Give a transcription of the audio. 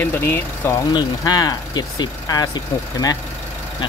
ตัวนี้ 215 70 R16 เห็นไหมนะ